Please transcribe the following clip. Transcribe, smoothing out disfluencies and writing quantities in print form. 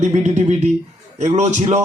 DPT TPT এগুলোও ছিল।